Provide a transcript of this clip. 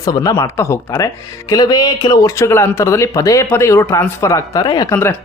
ಕೆಲಸವನ್ನ ಮಾಡ್ತಾ ಹೋಗ್ತಾರೆ. ಕೆಲವೇ ಕೆಲವು ವರ್ಷಗಳ ಅಂತರದಲ್ಲಿ ಪದೇ ಪದೇ ಇವರು ಟ್ರಾನ್ಸ್ಫರ್ ಆಗ್ತಾರೆ. ಯಾಕಂದ್ರೆ